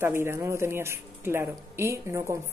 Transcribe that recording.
Vida, no lo tenías claro y no.